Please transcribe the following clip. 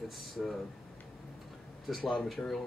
It's just a lot of material.